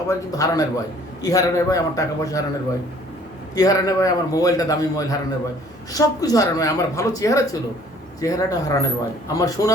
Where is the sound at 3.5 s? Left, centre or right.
Centre.